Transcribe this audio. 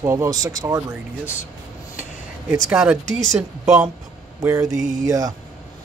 1206 hard radius. It's got a decent bump where the